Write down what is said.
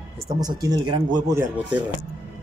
Estamos aquí en el Gran Huevo de Arboterra.